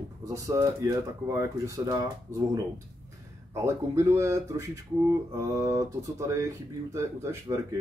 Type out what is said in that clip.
Zase je taková, jako že se dá zvohnout. Ale kombinuje trošičku to, co tady chybí u té čtverky.